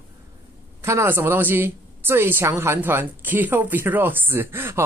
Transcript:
看到了什么东西？最强韩团 QB Rose。